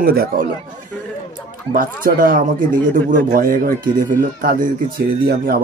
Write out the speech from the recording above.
দেখা হলো। বাচ্চাটা আমাকে দেখে তো পুরো ভয়ে একবার কেঁদে ফেললো। তাদেরকে ছেড়ে দিয়ে আমি আবার।